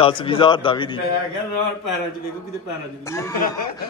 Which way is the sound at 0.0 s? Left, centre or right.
Centre.